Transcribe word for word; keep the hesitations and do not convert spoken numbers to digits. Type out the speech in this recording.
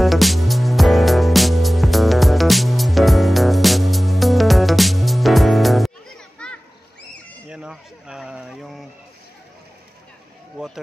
Yan o, uh, yung water.